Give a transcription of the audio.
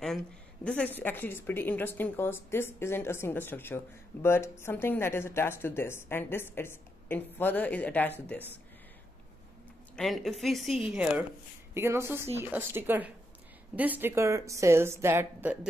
And this is actually is pretty interesting because this isn't a single structure, but something that is attached to this, and this is in further is attached to this. And if we see here, we can also see a sticker. This sticker says that